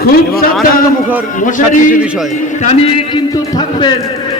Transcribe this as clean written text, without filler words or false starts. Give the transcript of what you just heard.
এবং আনন্দমুখর সব কিছু বিষয়। টানিয়ে কিন্তু থাকবেন।